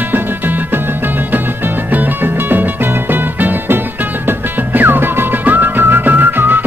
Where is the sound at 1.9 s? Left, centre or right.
Right.